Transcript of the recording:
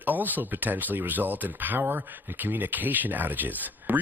Also potentially result in power and communication outages.